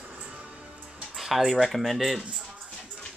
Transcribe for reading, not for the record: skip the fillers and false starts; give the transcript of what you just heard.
Highly recommend it.